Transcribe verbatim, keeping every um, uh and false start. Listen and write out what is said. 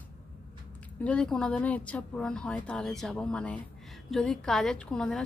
যদি কোনো দিনের ইচ্ছা পূরণ হয় তাহলে যাব, মানে যদি কাজের কোনো দিনও।